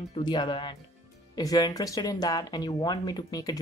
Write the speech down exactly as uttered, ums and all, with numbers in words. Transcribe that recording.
to the other end. If you're interested in that and you want me to make a